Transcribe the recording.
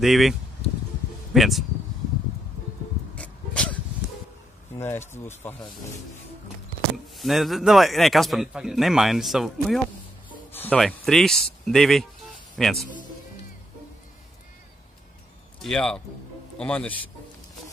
2, 1. Nē, es būs pārāk grūti. Nē, davai, nē, Kaspar, nemaini savu, nu jā. Davai, 3, 2, 1. Jā, un man ir.